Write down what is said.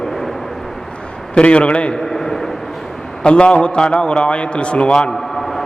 பெரியோர்களே, அல்லாஹு தாலா ஒரு ஆயத்தில் சொல்லுவான்.